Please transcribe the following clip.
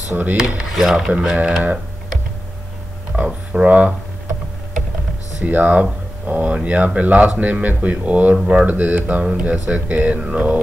Sorry, यहाँ पे मैं अफरा सियाब और यहाँ पे लास्ट नेम में कोई और वर्ड दे देता हूँ, जैसे कि नो।